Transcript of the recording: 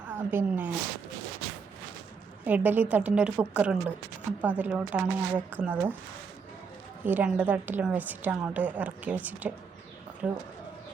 പിന്നെ ഇഡ്ഡലി തട്ടിന്റെ ഒരു കുക്കറുണ്ട്, അപ്പോൾ അതിലോട്ടാണ് ഞാൻ വെക്കുന്നത്. ഈ രണ്ട് തട്ടിലും വെച്ചിട്ട് അങ്ങോട്ട് ഇറക്കി വെച്ചിട്ട് ഒരു.